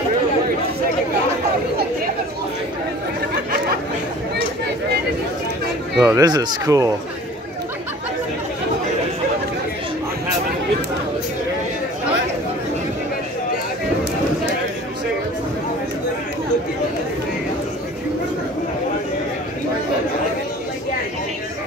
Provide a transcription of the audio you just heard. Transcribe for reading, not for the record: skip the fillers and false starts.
Oh, this is cool.